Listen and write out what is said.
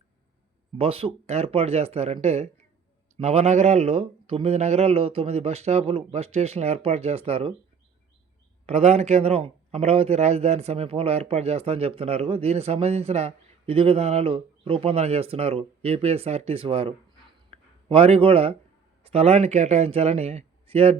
Bus ఏర్పాటు చేస్తారంటే నవనగరాల్లో 9 నగరాల్లో 9 బస్ స్టాపులు, బస్ స్టేషన్లు ఏర్పాటు చేస్తారు. ప్రధాన కేంద్రం అమరావతి రాజధాని సమీపంలో ఏర్పాటు చేస్తామని చెప్తున్నారు. దీనికి సంబంధించిన విధి విధానాలు రూపొందన చేస్తున్నారు ఏపీఎస్ఆర్టీసీ వారు. వారికి కూడా స్థలాన్ని కేటాయించాలని సిఆర్.